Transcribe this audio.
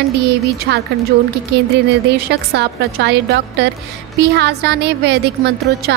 DAV Jharkhand zone के केंद्रीय निर्देशक सह प्राचार्य डॉक्टर पी हाजरा ने वैदिक मंत्रोच्चार।